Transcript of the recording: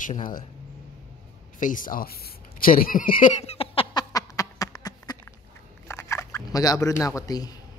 Face off. Cherry. Mag-abroad na ako, te.